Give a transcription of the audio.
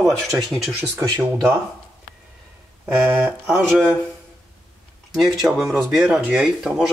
Wcześniej, czy wszystko się uda. A że nie chciałbym rozbierać jej, to może.